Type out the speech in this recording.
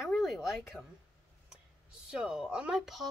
I really like them. So, on my